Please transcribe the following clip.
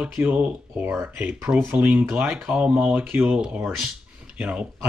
Molecule or a propylene glycol molecule or, you know,